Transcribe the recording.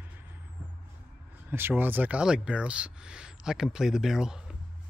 Mr. Wild's like, I like barrels. I can play the barrel.